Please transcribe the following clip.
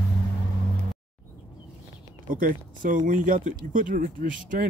Okay, so when you put the restrainer.